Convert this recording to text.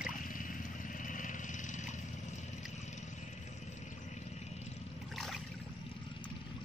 (no speech)